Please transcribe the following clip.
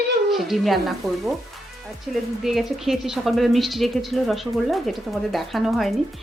সে ডিম রান্না করব। আর ছেলে দুধ দিয়ে গেছে, খেয়েছি। সকালবেলা মিষ্টি রেখেছিলো রসগোল্লা, যেটা তোমাদের দেখানো হয়নি।